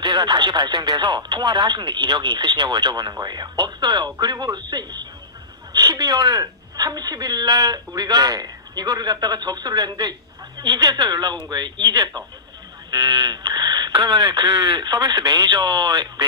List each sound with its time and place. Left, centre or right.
0.0 s speech: right
5.7 s speech: right